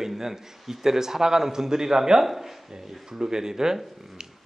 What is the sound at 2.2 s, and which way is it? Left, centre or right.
Speech, centre.